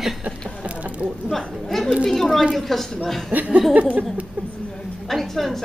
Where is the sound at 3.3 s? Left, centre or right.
Right.